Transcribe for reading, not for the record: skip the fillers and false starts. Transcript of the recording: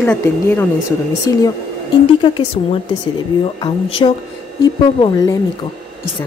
La atendieron en su domicilio indica que su muerte se debió a un shock hipovolémico y